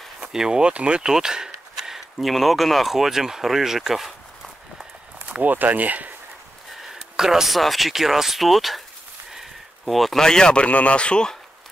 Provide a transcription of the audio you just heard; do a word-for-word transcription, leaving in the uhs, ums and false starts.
И вот мы тут немного находим рыжиков. Вот они. Красавчики растут. Вот, ноябрь на носу.